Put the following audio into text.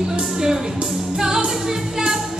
Scurry. Call the troops out.